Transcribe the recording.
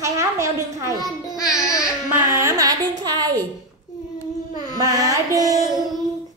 ใครคะแมวดึงใคร หมา หมาดึงใคร หมาดึง